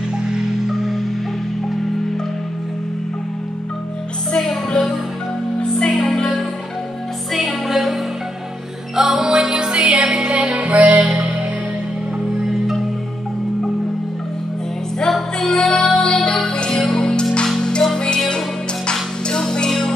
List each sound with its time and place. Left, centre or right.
0.7 s music: centre
4.4 s music: centre
5.6 s music: left
7.3 s music: centre
8.9 s music: centre; by 11.1 s right
12.4 s music: centre
15.0 s music: centre